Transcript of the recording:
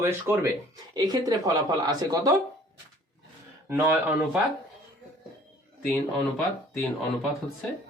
প্রবেশ করবে। এক্ষেত্রে ফলাফল আছে কত? 9:3:3 হচ্ছে।